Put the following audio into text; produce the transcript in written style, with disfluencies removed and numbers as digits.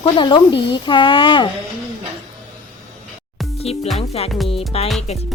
คนอารมณ์ดีค่ะ คลิปหลังจากนี้ไปก็สิ